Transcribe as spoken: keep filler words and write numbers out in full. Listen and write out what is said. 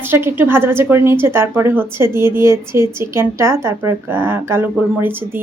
পেঁয়াজটাকে একটু ভাজা ভাজা করে নিয়েছি, তারপরে হচ্ছে দিয়ে দিয়েছি চিকেনটা, তারপরে কালো গোলমরিচ দিয়ে।